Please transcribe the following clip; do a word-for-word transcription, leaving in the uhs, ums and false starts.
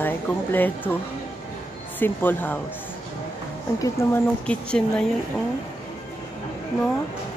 Ay, kompleto. Simple house. Ang cute naman ng kitchen na yun, oh. No?